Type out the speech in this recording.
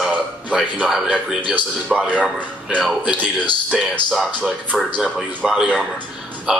Like, you know, having equity in deals such as BodyArmor, you know, Adidas, Stance, socks. Like, for example, I use BodyArmor.